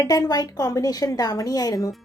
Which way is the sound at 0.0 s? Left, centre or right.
Left.